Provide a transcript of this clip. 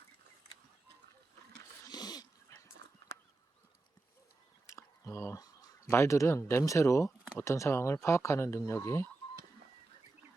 말들은 냄새로 어떤 상황을 파악하는 능력이.